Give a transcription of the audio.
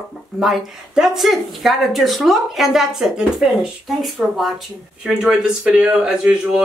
That's it. You gotta just look and that's it. It's finished. Thanks for watching. If you enjoyed this video, as usual,